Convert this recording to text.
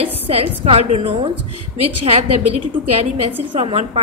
Cells called neurons, which have the ability to carry message from one part.